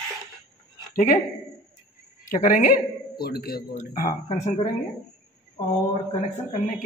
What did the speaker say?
ठीक है, क्या करेंगे, कोड के अकॉर्डिंग। हाँ, कनेक्शन करेंगे। और कनेक्शन करने के।